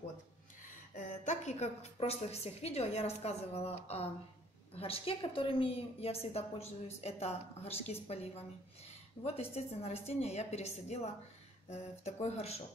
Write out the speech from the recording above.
Вот. Так и как в прошлых всех видео я рассказывала о горшке, которыми я всегда пользуюсь, это горшки с поливами. Вот, естественно, растение я пересадила в такой горшок.